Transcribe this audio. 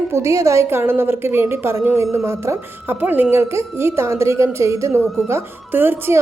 പുതിയതായി കാണുന്നവർക്ക് വേണ്ടി പറഞ്ഞു എന്ന് മാത്രം. അപ്പോൾ നിങ്ങൾക്ക് ഈ താന്ത്രികം ചെയ്ത് നോക്കുക. തീർച്ചയായും.